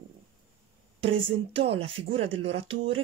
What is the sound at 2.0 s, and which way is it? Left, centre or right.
Speech, right.